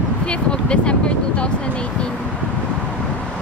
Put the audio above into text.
5th of December 2018.